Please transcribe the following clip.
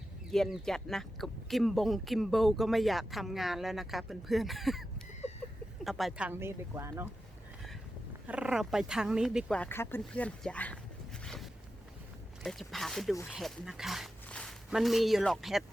เย็นจัดนะกิมบงกิมโบก็ไม่อยากทำงานแล้วนะคะเพื่อนๆ เราไปทางนี้ดีกว่าเนาะ เราไปทางนี้ดีกว่าค่ะเพื่อนๆจ๋า เดี๋ยวจะพาไปดูเห็ดนะคะ มันมีอยู่หรอกเห็ด